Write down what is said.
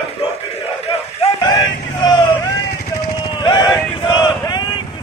Jai Kisan! Jai Kisan!